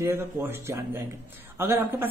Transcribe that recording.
का कॉस्ट जान जाएंगे। अगर आपके पास।